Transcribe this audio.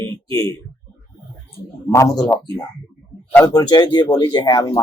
কে, মাহমুদুল হক কিনা। আমি পরিচয় দিয়ে বলি যে হ্যাঁ, আমি।